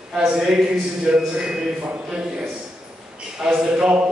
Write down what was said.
As AITUC General Secretary for 10 years, as the top